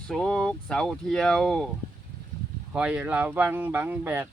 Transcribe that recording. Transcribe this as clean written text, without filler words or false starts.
ศุกร์เสาร์เที่ยว คอยระวังบังแบด